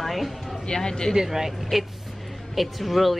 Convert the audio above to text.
Yeah, I did. You did, right? It's really